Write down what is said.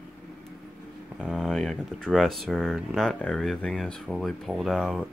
Yeah, I got the dresser. Not everything is fully pulled out.